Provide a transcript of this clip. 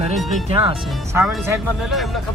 નરેશભાઈ ક્યાં હશે? સામેની સાઈડમાં લઈ લો, એમને.